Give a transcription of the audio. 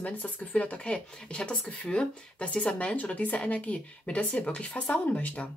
Zumindest das Gefühl hat, okay, ich habe das Gefühl, dass dieser Mensch oder diese Energie mir das hier wirklich versauen möchte.